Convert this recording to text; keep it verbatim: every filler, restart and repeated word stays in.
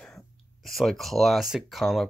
It's like classic comic.